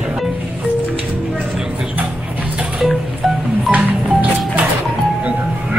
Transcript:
영태주.